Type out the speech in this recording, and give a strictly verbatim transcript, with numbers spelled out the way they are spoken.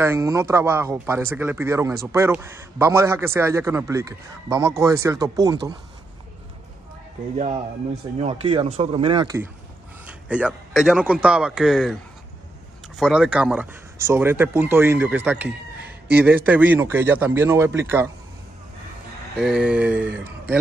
En unos trabajos parece que le pidieron eso, pero vamos a dejar que sea ella que nos explique. Vamos a coger cierto punto que ella nos enseñó aquí a nosotros. Miren aquí. Ella, ella nos contaba que fuera de cámara sobre este punto indio que está aquí y de este vino que ella también nos va a explicar. Eh,